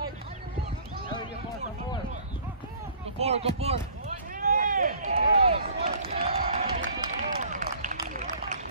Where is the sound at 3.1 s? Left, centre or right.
Right.